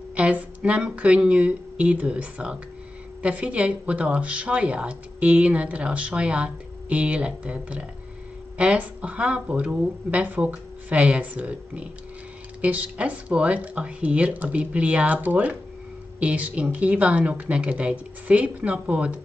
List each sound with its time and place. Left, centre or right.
0.1 s speech: centre